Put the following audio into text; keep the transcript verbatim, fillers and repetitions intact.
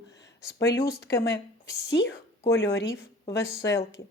з пелюстками всіх кольорів веселки.